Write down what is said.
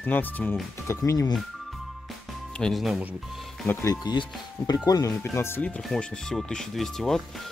15 ему как минимум. Я не знаю, может быть, наклейка есть. Ну, прикольно, на 15 литров, мощность всего 1200 ватт.